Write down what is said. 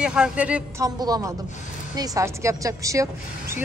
Harfleri tam bulamadım. Neyse artık yapacak bir şey yok. Şu